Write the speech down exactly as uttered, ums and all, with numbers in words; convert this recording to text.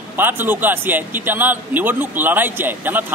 पाच लोक अशी आहेत की त्यांना निवडणूक लढायची आहे, त्यांना.